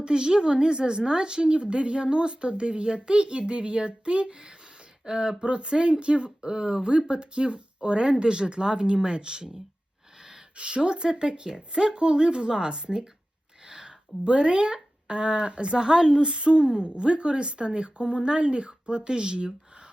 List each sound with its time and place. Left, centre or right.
0.0 s a woman's voice: right
10.6 s speech: right
13.7 s a sound: right
14.3 s a woman's voice: right
15.9 s speech: centre
16.2 s a woman's voice: right